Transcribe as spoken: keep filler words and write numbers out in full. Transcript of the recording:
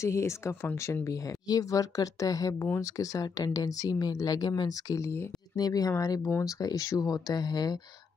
ही इसका फंक्शन भी है। ये वर्क करता है बोन्स के साथ टेंडेंसी में, लेगामेंट्स के लिए। जितने भी हमारे बोन्स का इशू होता है।